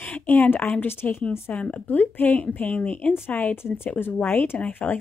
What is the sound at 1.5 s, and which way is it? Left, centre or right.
Speech, left.